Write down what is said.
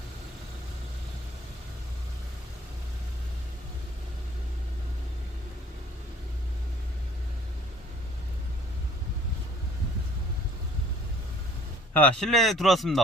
자, 실내에 들어왔습니다.